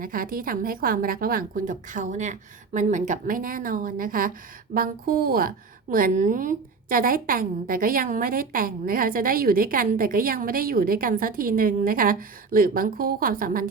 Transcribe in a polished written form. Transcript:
นะคะ ที่ทำให้ความรักระหว่างคุณกับเขาเนี่ยมันเหมือนกับไม่แน่นอนนะคะ บางคู่อ่ะเหมือน จะได้แต่งแต่ก็ยังไม่ได้แต่งนะคะ จะได้อยู่ด้วยกันแต่ก็ยังไม่ได้อยู่ด้วยกันสักทีหนึ่งนะคะ หรือบางคู่ความสัมพันธ์